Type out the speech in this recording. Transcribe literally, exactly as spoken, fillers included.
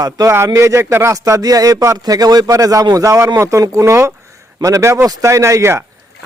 তো আমি এই যে একটা রাস্তা দিয়ে এই পার থেকে ওই পারে যাবো, যাওয়ার মতন কোনো মানে ব্যবস্থাই নাই গা।